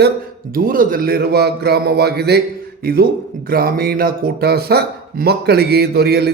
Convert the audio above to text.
ದೂರದಲ್ಲಿರುವ ಗ್ರಾಮವಾಗಿದೆ. ಇದು ಗ್ರಾಮೀಣ ಕೋಟಾ ಸಹ ಮಕ್ಕಳಿಗೆ ದೊರೆಯಲಿದೆ.